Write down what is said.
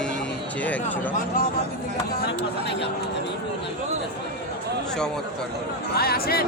যে এক জোড়া চমৎকার গরু।